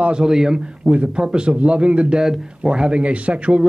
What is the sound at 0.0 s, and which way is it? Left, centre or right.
A man's voice, centre.